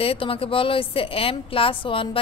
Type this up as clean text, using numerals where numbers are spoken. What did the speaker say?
তোমাকে বলা হয়েছে m plus one by.